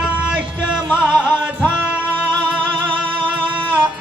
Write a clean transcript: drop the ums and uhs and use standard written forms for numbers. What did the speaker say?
राष्ट्र माझा.